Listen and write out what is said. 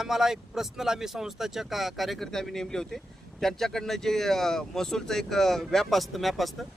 आम्हाला एक पर्सनल आम्ही संस्थाच्या कार्यकर्ते आम्ही नेमले होते, त्यांच्याकडनं जे महसूलचं एक मॅप असतं.